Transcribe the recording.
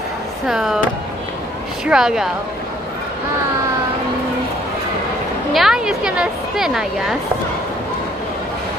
So, struggle. Yeah, I'm just gonna spin, I guess.